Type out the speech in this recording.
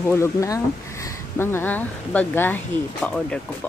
Hulog ng mga bagahe. Pa-order ko po.